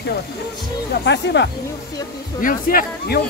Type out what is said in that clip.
Всё, спасибо. Не у всех еще. Не у всех? Не у